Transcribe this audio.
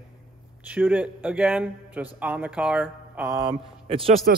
Shoot it again, just on the car. It's just a